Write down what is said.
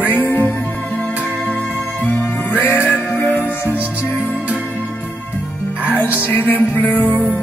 Red roses too. I see them bloom.